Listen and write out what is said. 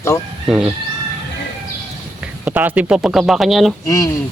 To. Mataas din po pagkabaka niya, no? Mm.